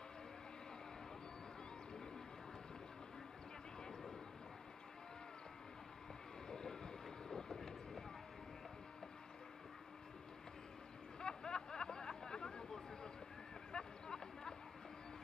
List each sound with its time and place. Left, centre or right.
6.5 s boat: left
11.1 s hubbub: left
13.7 s a sound: left